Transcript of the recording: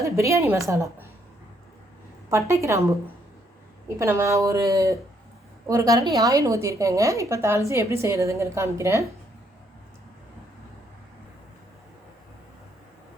பிரியாணி மசாலா, பட்டை கிராம்பு. இப்போ நம்ம ஒரு கரண்டி ஆயில் ஊற்றிருக்கேங்க. இப்போ தாளித்து எப்படி செய்கிறதுங்கிற காமிக்கிறேன்.